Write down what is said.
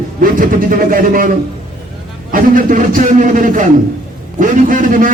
ബോധ്യപ്പെട്ടിട്ടുള്ള കാര്യമാണ്. അതിന്റെ തുടർച്ച എന്നുള്ള നിലക്കാണ് കോഴിക്കോട്.